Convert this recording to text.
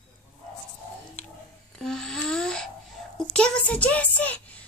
Ah, o que você disse?